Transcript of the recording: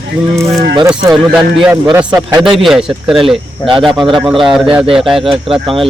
बरंचसं अनुदान बी आहे आणि बराचसा फायदा बी आहे शेतकऱ्याला. 10-10, 15-15, अर्ध्या अर्ध्या एका एका एकरात चांगले.